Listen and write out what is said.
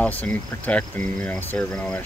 House and protect and, you know, serve and all that.